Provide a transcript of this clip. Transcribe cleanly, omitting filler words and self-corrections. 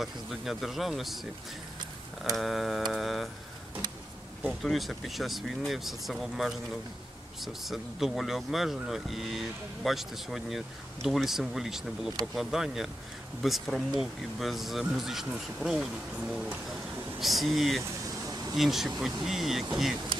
Захист до Дня державності. Повторюся, під час війни все це обмежено, все доволі обмежено, і бачите, сьогодні доволі символічне було покладання, без промов і без музичного супроводу, тому всі інші події, які